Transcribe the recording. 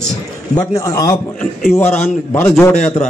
But you are on Bharat Jodo Yatra.